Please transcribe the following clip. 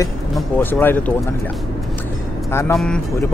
ഒന്നും പോസിബിളായിട്ട് തോന്നണില്ല. കാരണം.